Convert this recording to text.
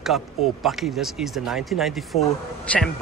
Cup or Bakkie. This is the 1994 Champ.